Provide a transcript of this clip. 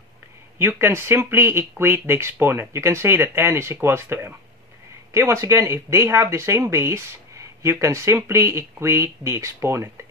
You can simply equate the exponent. You can say that n is equals to m. Okay, once again, if they have the same base, you can simply equate the exponent.